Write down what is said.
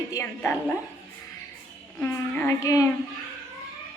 ಅಂತ ಅಲ್ಲ. ಹಾಗೆ.